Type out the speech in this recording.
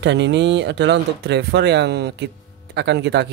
Dan ini adalah untuk driver yang akan kita